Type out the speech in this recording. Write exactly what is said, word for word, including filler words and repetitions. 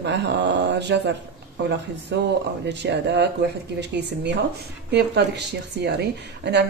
معها جزر اولا خيزو اولا شي هذاك واحد كيفاش كيسميها، كيبقى داكشي اختياري. أنا.